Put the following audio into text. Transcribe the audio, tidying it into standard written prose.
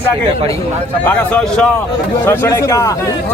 ব্যাপারী। বাঘা 600, 600 টাকা।